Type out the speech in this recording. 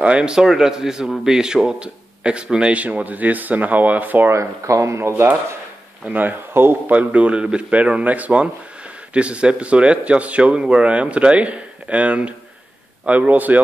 I am sorry that this will be a short explanation what it is and how far I have come and all that. And I hope I'll do a little bit better on the next one. This is episode 8, just showing where I am today. And I will also